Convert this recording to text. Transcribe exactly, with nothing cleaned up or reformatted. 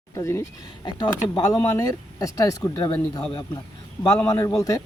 একটা জিনিস, একটা হচ্ছে ভালো মানের স্টার স্ক্রুড্রাইভার নিতে হবে আপনার। ভালো মানের বলতে।